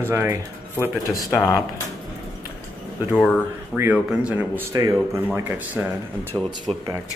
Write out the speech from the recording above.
As I flip it to stop, the door reopens and it will stay open, like I've said, until it's flipped back to